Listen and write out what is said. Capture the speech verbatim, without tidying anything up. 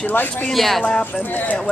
She likes being in your Yes. lap, and, and.